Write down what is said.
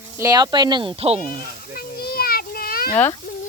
แล้วไปหนึ่งถุง มันเหยียดนะ เออ มัน